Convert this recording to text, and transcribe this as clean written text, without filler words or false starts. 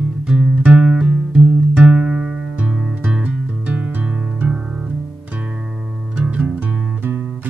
(no speech)